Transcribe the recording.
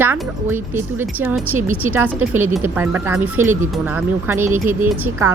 চান ওই তেঁতুলের যে হচ্ছে বিচিটা আছে এটা ফেলে দিতে পারেন, বাট আমি ফেলে দিব না, আমি ওখানেই রেখে দিয়েছি।